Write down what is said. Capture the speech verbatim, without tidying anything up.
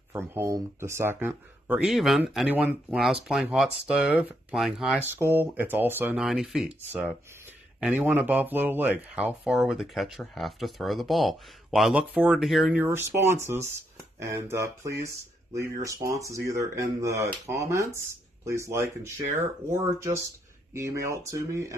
from home to second? Or even anyone, when I was playing hot stove, playing high school, it's also ninety feet. So anyone above Little League, how far would the catcher have to throw the ball? Well, I look forward to hearing your responses, and uh, please leave your responses either in the comments, please like and share, or just email it to me.